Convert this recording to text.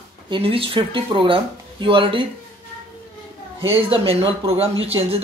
In which 50 program you already, here is the manual program, you change.